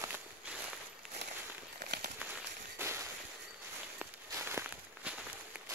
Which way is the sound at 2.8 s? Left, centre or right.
Right.